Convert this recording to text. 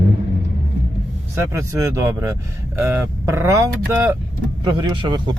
Все працює добре. Правда, прогорівша вихлопна.